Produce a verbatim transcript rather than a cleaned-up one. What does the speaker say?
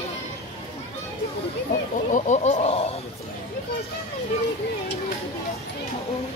Oh, oh, oh, oh, oh, oh.